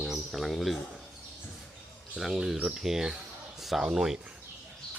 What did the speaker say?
งามกำลังลื้อ กำลังลื้อรถแห่สาวน้อย